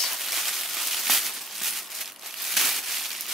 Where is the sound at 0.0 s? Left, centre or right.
Centre.